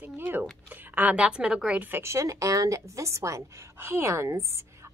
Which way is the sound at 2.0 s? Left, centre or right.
Right.